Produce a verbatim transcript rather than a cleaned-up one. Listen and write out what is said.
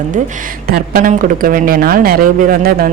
வந்து தர்ப்பணம் கொடுக்க வேண்டிய நாள். நிறைய பேர் வந்து அதை வந்து.